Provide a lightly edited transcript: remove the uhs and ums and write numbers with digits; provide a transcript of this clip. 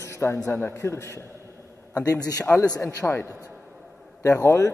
Stein seiner Kirche, an dem sich alles entscheidet, der rollt.